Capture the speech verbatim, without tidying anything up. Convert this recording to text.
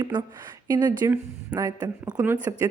Іноді, знаєте, окунутися в.